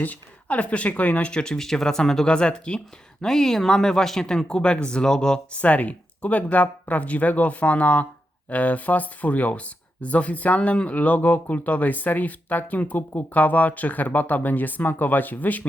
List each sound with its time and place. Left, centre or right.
0.0 s speech: left
1.5 s speech: centre
5.5 s speech: left